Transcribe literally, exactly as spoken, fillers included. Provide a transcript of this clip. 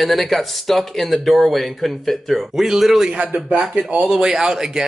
And then it got stuck in the doorway and couldn't fit through. We literally had to back it all the way out again.